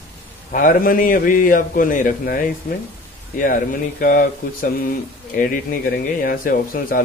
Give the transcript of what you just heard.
Harmony अभी आपको नहीं रखना है इसमें, ये हारमोनी का कुछ हम एडिट नहीं करेंगे। यहाँ से ऑप्शन चालू।